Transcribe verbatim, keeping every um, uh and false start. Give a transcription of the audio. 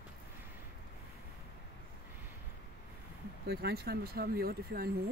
Soll ich reinschreiben, was haben wir heute für einen Hof?